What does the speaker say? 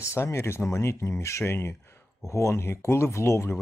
Самі різноманітні мішені, гонги, кулевловлювачі.